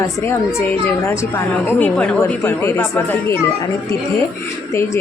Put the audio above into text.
सासरे आमचे जेवणाची पानं घेऊन वरती टेरेसवरती गेले आणि तिथे ते.